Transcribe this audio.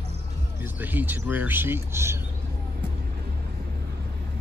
Here's the heated rear seats.